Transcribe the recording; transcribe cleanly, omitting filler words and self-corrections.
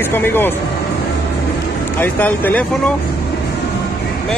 Amigos, ahí está el teléfono.